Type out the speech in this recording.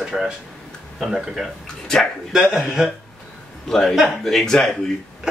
Trash. I'm not gonna count. Exactly. Like, exactly.